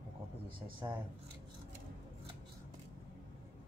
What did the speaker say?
Có cái gì sai sai.